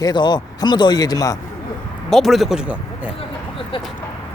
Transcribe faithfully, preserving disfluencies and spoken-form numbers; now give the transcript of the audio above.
해서 한 번 더 얘기하지만 머플러 듣고 지금. 예.